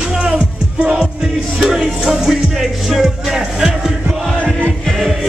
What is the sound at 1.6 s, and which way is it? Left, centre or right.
Music, centre.